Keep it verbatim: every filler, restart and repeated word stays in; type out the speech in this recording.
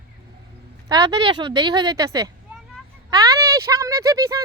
তাড়াতাড়ি আসো, দেরি হয়ে যাইতেছে। আরে এই সামনে থেকে পিছনে।